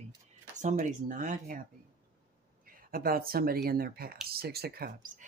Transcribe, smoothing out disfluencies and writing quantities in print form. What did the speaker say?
Somebody's not happy about somebody in their past. Six of Cups.